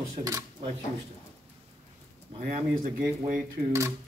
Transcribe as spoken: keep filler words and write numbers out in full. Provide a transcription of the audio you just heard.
City like Houston. Miami is the gateway to